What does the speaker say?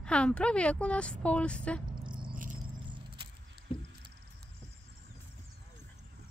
Prawie jak u nas w Polsce.